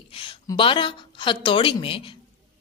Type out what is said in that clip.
12 हथौड़ी में।